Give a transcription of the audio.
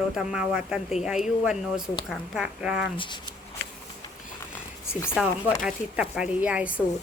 dhammā vaḍḍhanti, āyu vaṇṇo sukhaṃ balaṃ. 12 บทอาทิตตปริยายสูตร